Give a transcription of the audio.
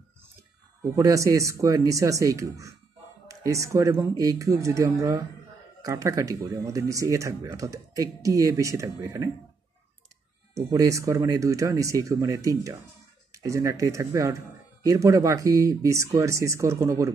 উপরে আছে এ স্কোয়ার, নিচে আছে এ কিউব। এ স্কোয়ার এবং এ কিউব যদি আমরা কাটাকাটি করি, আমাদের নিচে এ থাকবে, অর্থাৎ একটি এ বেশি থাকবে এখানে। উপরে এ স্কোয়ার মানে দুইটা, নিচে এ কিউব মানে তিনটা, এই জন্য একটাই থাকবে। আর এরপরে বাকি B square C square কোনো পরিবর্তন।